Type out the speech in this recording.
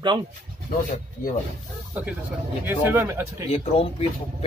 Brown? No sir, ये वाला। Okay, this one. ये सिल्वर में। अच्छा ठीक। ये क्रोम।